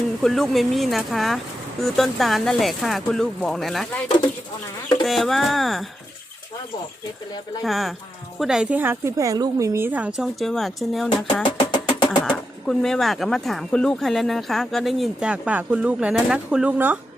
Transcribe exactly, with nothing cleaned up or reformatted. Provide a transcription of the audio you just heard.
คุณลูกเมมี่นะคะ คือต้นตาลนั่นแหละค่ะ คุณลูกบอกนะนะ ไล่ดูคลิปเอานะ แต่ว่า ว่าบอกเคสไปแล้วไปไล่ดู ค่ะ คลิปเอา ผู้ใดที่ฮักที่แพงลูกมีมีทางช่องเจวาชาแนลนะคะอ่าคุณแม่ว่าก็มาถามคุณลูกให้แล้วนะคะ ก็ได้ยินจากปากคุณลูกแล้วนะนะคุณลูกเนาะ